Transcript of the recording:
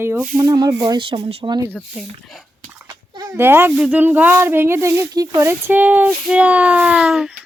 হোক, মানে আমার বয়স সমান সমানই ধরতে গেলে। দেখ দুদুন ঘর ভেঙে টেঙে কি করেছে শ্রেয়া।